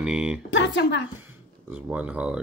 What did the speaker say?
Is one holo.